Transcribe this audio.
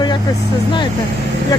Якось, знаєте, як.